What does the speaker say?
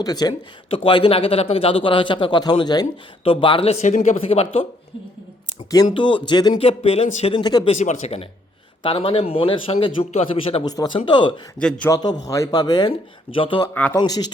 বলতেছেন, তো কয়দিন আগে তাহলে আপনাকে জাদু করা হয়েছে আপনার কথা অনুযায়ী, তো বাড়লে সেদিনকে থেকে বাড়তো, কিন্তু যেদিনকে পেলেন সেদিন থেকে বেশি বাড়ছে কেন? তার মানে মনের সঙ্গে যুক্ত আছে বিষয়টা, বুঝতে পারছেন তো? যে যত ভয় পাবেন, যত আতঙ্ক সৃষ্টি।